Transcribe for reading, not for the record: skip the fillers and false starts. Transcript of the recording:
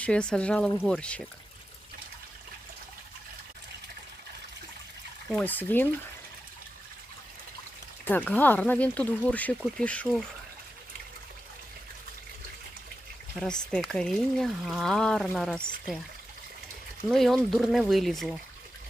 Що я саджала в горщик. Ось він. Так гарно він тут в горщику пішов. Росте коріння, гарно росте. Ну і он дурне вилізло.